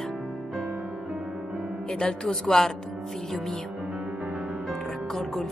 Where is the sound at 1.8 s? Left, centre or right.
Left.